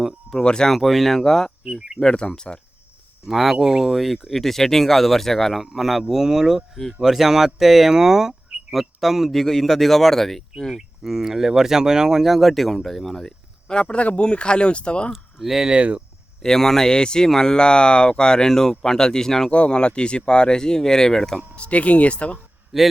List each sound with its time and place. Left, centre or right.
0.4 s speech: centre
0.7 s speech: centre
3.2 s speech: centre
9.3 s speech: centre
10.8 s speech: centre
13.7 s speech: left
15.1 s speech: centre
15.7 s speech: right
16.4 s speech: centre
19.5 s speech: left
21.5 s speech: left
22.7 s speech: centre